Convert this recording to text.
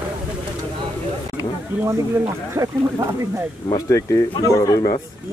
মাছটি একটি বড় রুই মাছ।